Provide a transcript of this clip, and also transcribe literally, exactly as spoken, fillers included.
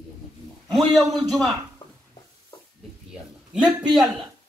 Muy yawmul jumaa. Lépp yàlla. Lépp yàlla.